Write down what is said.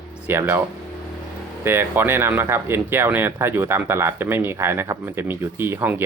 เสียบแล้ว แต่ขอแนะนำนะครับเอ็นแก้วเนี่ยถ้าอยู่ตามตลาดจะไม่มีขายนะครับ มันจะมีอยู่ที่ห้องเย็น